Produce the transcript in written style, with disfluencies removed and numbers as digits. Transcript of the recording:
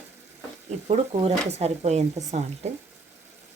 ఇప్పుడు కూరకు సరిపోయేంత సాల్ట్.